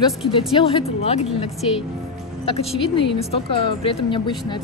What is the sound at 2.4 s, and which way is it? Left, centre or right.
Speech, centre.